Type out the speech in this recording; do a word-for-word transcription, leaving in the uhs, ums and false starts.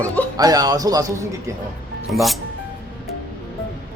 아니야, 손, 아, 손 숨길게. 어. 간다.